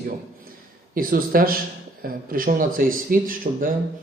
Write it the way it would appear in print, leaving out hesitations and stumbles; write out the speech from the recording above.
Ісус теж прийшов на цей світ, щоб